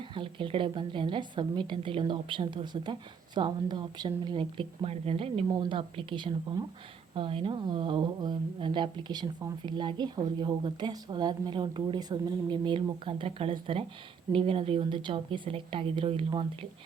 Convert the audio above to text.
ಅಲ್ಲಿ ಕೆಳಗಡೆ ಬಂದರೆ ಅಂದರೆ ಸಬ್ಮಿಟ್ ಅಂತೇಳಿ ಒಂದು ಆಪ್ಷನ್ ತೋರಿಸುತ್ತೆ. ಸೊ ಆ ಒಂದು ಆಪ್ಷನ್ ಮೇಲೆ ನೀವು ಕ್ಲಿಕ್ ಮಾಡಿದ್ರೆ ಅಂದರೆ ನಿಮ್ಮ ಒಂದು ಅಪ್ಲಿಕೇಶನ್ ಫಾರ್ಮು ಏನು ಅಂದರೆ application form fill ಆಗಿ ಅವ್ರಿಗೆ ಹೋಗುತ್ತೆ. ಸೊ ಅದಾದಮೇಲೆ ಒಂದು 2 ಡೇಸ್ ಆದಮೇಲೆ ನಿಮಗೆ ಮೇಲ್ ಮುಖಾಂತರ ಕಳಿಸ್ತಾರೆ, ನೀವೇನಾದರೂ ಈ ಒಂದು ಜಾಬ್ಗೆ ಸೆಲೆಕ್ಟ್ ಆಗಿದ್ದೀರೋ ಇಲ್ವೋ ಅಂತೇಳಿ.